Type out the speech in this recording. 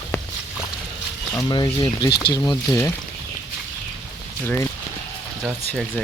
আমরা এই যে বৃষ্টির মধ্যে রেইন যাচ্ছি এক জায়গায়।